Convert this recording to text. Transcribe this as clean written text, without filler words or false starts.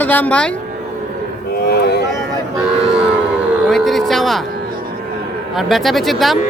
দাম ভাই 35 চাওয়া, আর বেচাবেচির দাম?